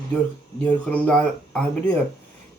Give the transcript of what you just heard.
Diğer konumda abi diyor.